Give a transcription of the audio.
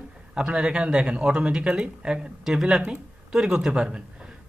আপনার এখানে দেখেন অটোমেটিক্যালি এক টেবিল আপনি তৈরি করতে পারবেন।